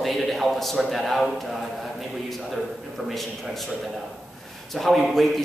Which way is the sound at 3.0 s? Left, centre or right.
Centre.